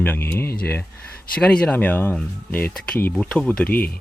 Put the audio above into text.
분명히 이제 시간이 지나면 특히 이 모터부들이.